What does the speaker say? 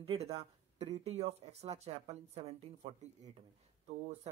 Ended the Treaty of Aix-la-Chapelle in 1748 में। तो।